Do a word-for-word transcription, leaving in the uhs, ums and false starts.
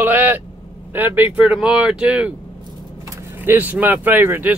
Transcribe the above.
That, that'd be for tomorrow too. This is my favorite. This